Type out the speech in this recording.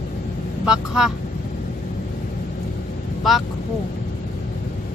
Bakha. Bakho.